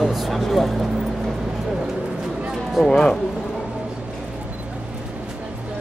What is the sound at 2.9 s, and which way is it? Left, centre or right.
Speech, centre.